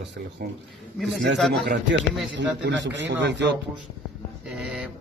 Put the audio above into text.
Στελεχών της Νέας Δημοκρατίας που είναι στο ψηφοδέλτιό του.